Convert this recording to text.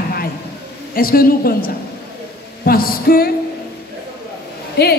Èske nou konn sa? Paske, e.